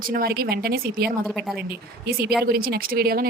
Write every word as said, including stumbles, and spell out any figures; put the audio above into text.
వచ్చిన వారికి వెంటనే సిపిఆర్ మొదలు పెట్టాలండి. ఈ సిపిఆర్ గురించి నెక్స్ట్ వీడియోలో.